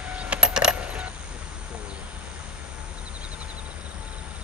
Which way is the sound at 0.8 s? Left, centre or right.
Right.